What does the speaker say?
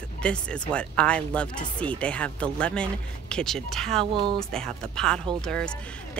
This is what I love to see. They have the lemon kitchen towels, they have the pot holders.